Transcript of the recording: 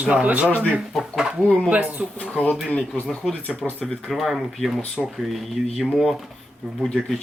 Да, завжди купуємо, Без цукру. В холодильнику знаходиться, просто відкриваємо, п'ємо соки, їмо в будь-який.